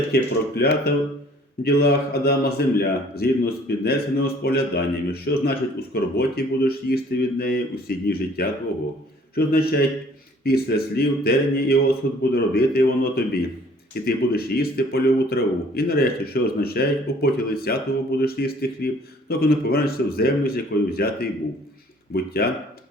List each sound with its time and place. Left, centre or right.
0.1 s speech: left